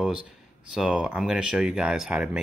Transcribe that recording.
So I'm going to show you guys how to make.